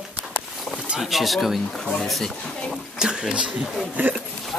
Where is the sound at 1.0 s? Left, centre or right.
Centre.